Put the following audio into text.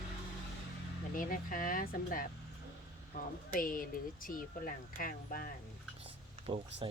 วันนี้นะคะสำหรับ หอมเปรย์หรือชีฝรั่งข้างบ้าน ปลูกใส่